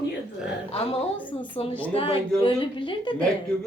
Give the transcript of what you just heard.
Ama olsun sonuçta Onu ben gördüm. ölü bilirdi de. Mektubu.